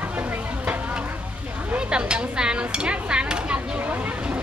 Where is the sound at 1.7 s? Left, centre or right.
Right.